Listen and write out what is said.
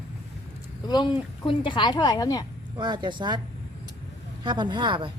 ตกลงคุณจะขายเท่าไหร่ครับเนี่ย ว่าจะซัก5,500ไป